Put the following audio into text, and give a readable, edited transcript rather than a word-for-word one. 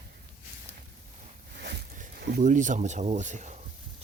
멀리서 한번 잡아보세요.